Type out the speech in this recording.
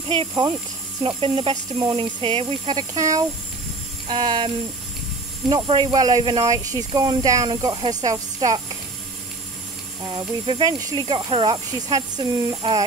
Pierrepont. It's not been the best of mornings here. We've had a cow not very well overnight. She's gone down and got herself stuck. We've eventually got her up. She's had some